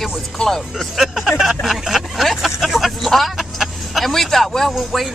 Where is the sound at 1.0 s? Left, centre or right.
Centre.